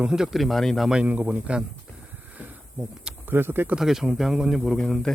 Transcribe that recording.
흔적들이 많이 남아 있는 거 보니까 뭐 그래서 깨끗하게 정비한 건지 모르겠는데.